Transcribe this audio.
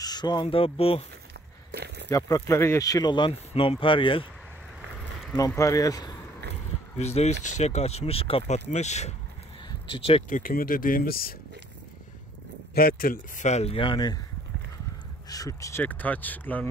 Şu anda bu yaprakları yeşil olan nonpareil. Nonpareil %100 çiçek açmış, kapatmış. Çiçek dökümü dediğimiz petal fell, yani şu çiçek taçlarını.